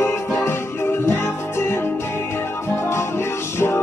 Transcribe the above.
That you're lifting me up on your shoulders.